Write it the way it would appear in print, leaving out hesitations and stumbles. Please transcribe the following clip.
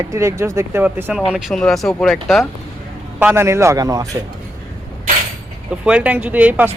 একটি এক্সজস্ট দেখতে পাচ্ছেন, অনেক সুন্দর আছে, উপরে একটা পানানি লাগানো আছে। তো ফুয়েল ট্যাঙ্ক যদি এই পাশ